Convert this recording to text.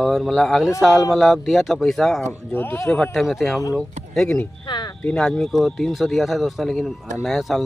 और मतलब अगले साल मतलब दिया था पैसा, जो दूसरे भट्टे में थे हम लोग, है कि नहीं? हाँ। 3 आदमी को 300 दिया था दोस्तों, लेकिन नया साल।